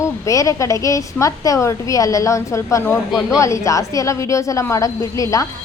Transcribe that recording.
ಬೇರೆ ಕಡೆಗೆ ಮತ್ತೆ ಹೊರಟ್ವಿ. ಅಲ್ಲೆಲ್ಲ ಒಂದು ಸ್ವಲ್ಪ ನೋಡಿಕೊಂಡು, ಅಲ್ಲಿ ಜಾಸ್ತಿ ಎಲ್ಲ ವೀಡಿಯೋಸ್ ಎಲ್ಲ ಮಾಡೋಕ್ಕೆ ಬಿಡಲಿಲ್ಲ.